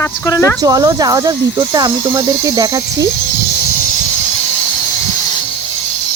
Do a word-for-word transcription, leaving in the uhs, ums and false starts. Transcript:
কাজ করে না। তো চলো যাওয়া যাক, ভিতরটা আমি তোমাদেরকে দেখাচ্ছি।